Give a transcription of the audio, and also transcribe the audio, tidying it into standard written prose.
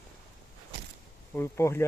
Ви погляньте.